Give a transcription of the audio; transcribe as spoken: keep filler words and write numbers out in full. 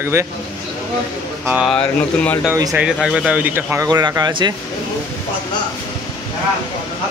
থাকবে, আর নতুন মালটা ওই সাইডে থাকবে, তাই ওই দিকটা ফাঁকা করে রাখা আছে।